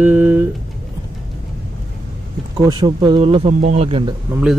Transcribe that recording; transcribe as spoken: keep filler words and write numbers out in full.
Eco shop അതുപോലുള്ള സംഭവങ്ങളൊക്കെ ഉണ്ട്. നമ്മളിത്.